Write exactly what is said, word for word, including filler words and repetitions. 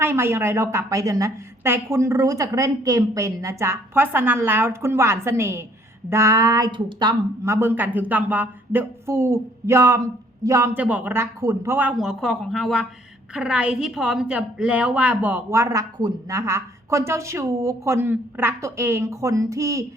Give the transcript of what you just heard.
ให้มาอย่างไรเรากลับไปเดินนะ แต่คุณรู้จักเล่นเกมเป็นนะจ๊ะ เพราะฉะนั้นแล้วคุณหวานเสน่ห์ได้ถูกต้องมาเบิ่งกันถูกต้องบ่ The Fool ยอมยอมจะบอกรักคุณ เพราะว่าหัวข้อของเฮาว่า ใครที่พร้อมจะแล้วว่าบอกว่ารักคุณนะคะ คนเจ้าชู้คนรักตัวเองคนที่